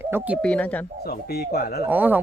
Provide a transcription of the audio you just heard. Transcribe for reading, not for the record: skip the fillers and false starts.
นกกี่ปีนะอาจารย์ 2 ปีกว่าแล้วเหรอ อ๋อ2